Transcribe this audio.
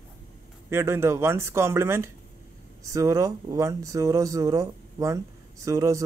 We are doing the ones complement, 0 1 0 0 1 0.